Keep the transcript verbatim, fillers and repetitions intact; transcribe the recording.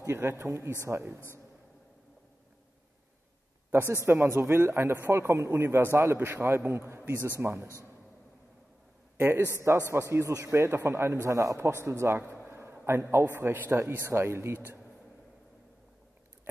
Die Rettung Israels. Das ist, wenn man so will, eine vollkommen universale Beschreibung dieses Mannes. Er ist das, was Jesus später von einem seiner Apostel sagt, ein aufrechter Israelit.